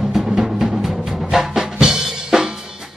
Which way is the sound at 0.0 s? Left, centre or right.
Centre.